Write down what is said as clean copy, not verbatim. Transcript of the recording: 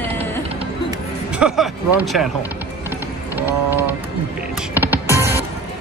Wrong channel. Wrong bitch.